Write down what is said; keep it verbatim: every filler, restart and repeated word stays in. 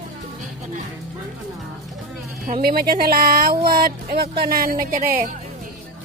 Sambil maca selawat waktu nan aja deh.